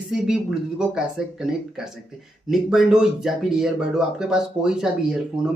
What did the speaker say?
किसी भी ब्लूटूथ को कैसे कनेक्ट कर सकते हैं। नेकबैंड हो या फिर ईयरबड हो, आपके पास कोई सा भी ईयरफोन हो।